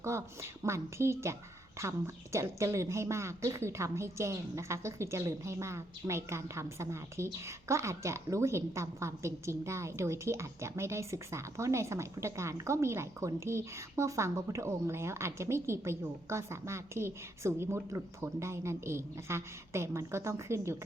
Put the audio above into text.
ก็หมั่นที่จะทำจะเจริญให้มากก็คือทำให้แจ้งนะคะ ก็คือเจริญให้มากในการทำสมาธิ ก็อาจจะรู้เห็นตามความเป็นจริงได้ โดยที่อาจจะไม่ได้ศึกษา เพราะในสมัยพุทธกาลก็มีหลายคนที่เมื่อฟังพระพุทธองค์แล้วอาจจะไม่กี่ประโยคก็สามารถที่สู่วิมุตติหลุดพ้นได้นั่นเองนะคะ แต่มันก็ต้องขึ้นอยู่